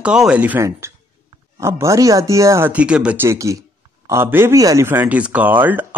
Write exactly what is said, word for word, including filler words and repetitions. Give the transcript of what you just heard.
Cow elephant. अब बारी आती है हाथी के बच्चे की। A baby elephant is called।